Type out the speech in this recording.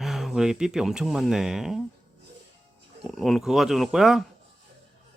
우리 애기 삐삐 엄청 많네. 오늘 그거 가지고 놀 거야?